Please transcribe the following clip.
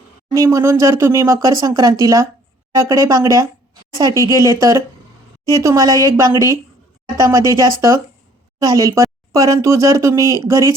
आणि म्हणून जर तुम्ही मकर संक्रांतीला कडे बांगड्यासाठी गेले तर ते तुम्हाला एक बांगडी हातामध्ये जास्त घालेल. परंतु जर तुम्ही घरीच.